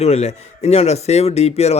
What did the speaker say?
അടിപൊളിയല്ലേ? ഇനി ഉണ്ടോ സേവ് DP.